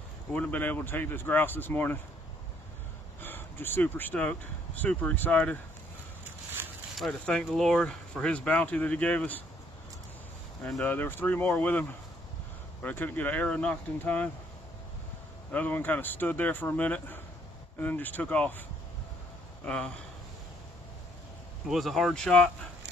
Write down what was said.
I wouldn't have been able to take this grouse this morning. Just super stoked, super excited. I'd like to thank the Lord for his bounty that he gave us. And there were three more with him, but I couldn't get an arrow nocked in time. The other one kind of stood there for a minute and then just took off. It was a hard shot.